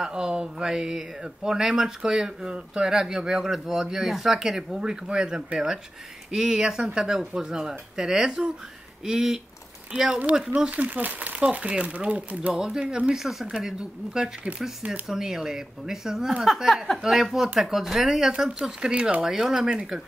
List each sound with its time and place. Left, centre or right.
0.0 s speech: centre
10.0 s speech: right
10.3 s speech: centre
10.7 s speech: right
12.5 s speech: centre
13.1 s speech: centre
14.9 s speech: centre
18.6 s speech: right